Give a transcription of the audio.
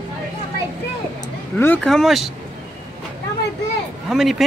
Not my bed. Look how much. Not my bed. How many